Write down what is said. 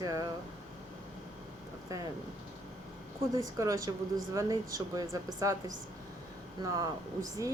Кудись, коротше, буду дзвонити, щоб записатись на УЗІ.